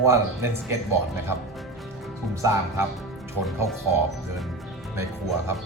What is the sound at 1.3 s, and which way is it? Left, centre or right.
Speech, right.